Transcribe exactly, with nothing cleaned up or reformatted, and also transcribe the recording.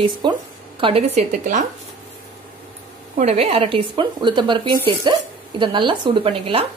Teaspoon கடுகு சேர்த்துக்கலாம். கூடவே அரை டீஸ்பூன் உளுத்தம்பருப்பையும் சேர்த்து இதை நல்லா சூடு பண்ணிக்கலாம்.